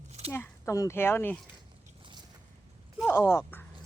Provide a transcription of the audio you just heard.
เนี่ย ตรงแถวนี่บ่ออก